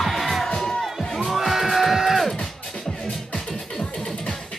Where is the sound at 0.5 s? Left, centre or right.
Centre.